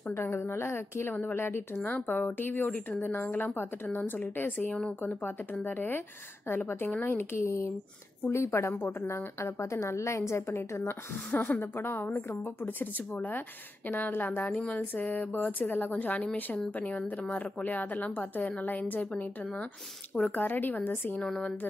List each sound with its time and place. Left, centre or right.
0.1 s a woman's voice: left
1.8 s a woman's voice: left
3.3 s a woman's voice: left
7.3 s a woman's voice: left
13.8 s speech: left
14.4 s a woman's voice: centre
14.8 s a woman's voice: left
20.2 s speech: left
21.2 s a woman's voice: left